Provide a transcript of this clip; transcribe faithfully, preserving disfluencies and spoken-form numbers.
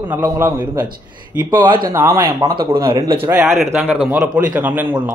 நல்லவங்களா அவங்க இருந்தாச்சு. இப்போ வாச்சு வந்து ஆமாம் என் பணத்தை கொடுங்க, ரெண்டு லட்ச ரூபா யார் எடுத்தாங்கிறத முதல்ல போலீஸ்ல கம்ப்ளைண்ட் பண்ணலாம்.